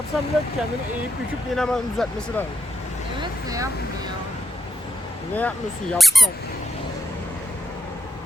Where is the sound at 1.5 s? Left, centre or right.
Centre.